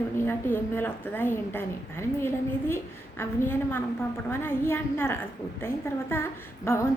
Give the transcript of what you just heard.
కాబట్టి ఏం మేలు వస్తుందా ఏంటని. కానీ మేలు అనేది అవిని అని మనం పంపడం అని అయ్యి అంటున్నారు. అది పూర్తయిన తర్వాత భగవంతుడు.